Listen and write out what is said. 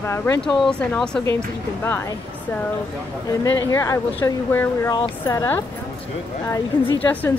Rentals and also games that you can buy. So in a minute here, I will show you where we're all set up. You can see Justin's